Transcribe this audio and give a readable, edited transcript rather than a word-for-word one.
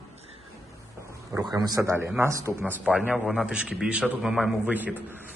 Рухаємося далі. Наступна спальня, вона трішки більша. Тут ми маємо вихід.